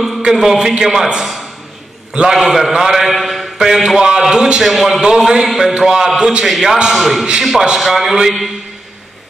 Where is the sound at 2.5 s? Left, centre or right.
Centre.